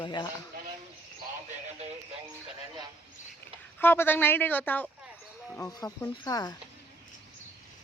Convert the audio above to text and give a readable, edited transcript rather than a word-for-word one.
วยอะ เข้าไปตางในได้ก่อเจ้า อ๋อ ขอบคุณค่ะ